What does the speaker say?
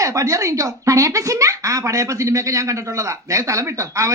പടിയറിയിക്കോ. പടയപ്പ ചിന്ന. ആ പടയപ്പ സിനിമയൊക്കെ ഞാൻ കണ്ടിട്ടുള്ളതാ. വേഗം സ്ഥലം വിട്ടോ.